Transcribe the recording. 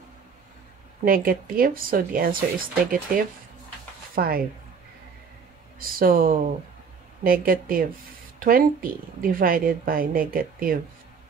Negative, so the answer is negative 5. So negative 20 divided by negative